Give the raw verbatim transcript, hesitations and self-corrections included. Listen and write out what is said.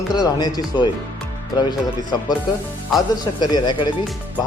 राहण्याची सोय. प्रवेशासाठी संपर्क आदर्श करिअर अकॅडमी.